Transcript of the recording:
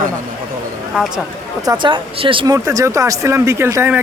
না। না, কথা বলা যাবে না। আচ্ছা, তো চাচা শেষ মুহূর্তে যেহেতু আসছিলাম বিকেল টাইম।